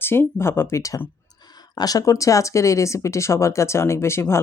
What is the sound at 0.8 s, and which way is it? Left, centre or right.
Speech, left.